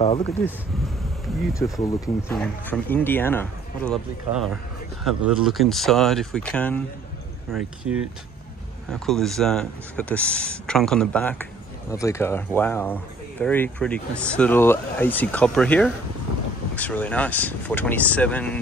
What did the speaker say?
Look at this beautiful looking thing from Indiana. What a lovely car. Have a little look inside if we can. Very cute. How cool is that? It's got this trunk on the back. Lovely car. Wow. Very pretty. This little AC Cobra here. Looks really nice. 427.